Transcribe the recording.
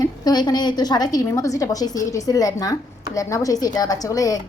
তো এখানে তো সাদা ক্রিমের মতো যেটা বসাইছি এটা হচ্ছে ল্যাবনা, ল্যাবনা বসাইছি। এটা বাচ্চাগুলো।